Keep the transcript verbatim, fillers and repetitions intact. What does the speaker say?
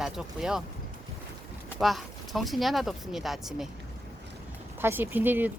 놔줬고요. 와, 정신이 하나도 없습니다. 아침에. 다시 비닐.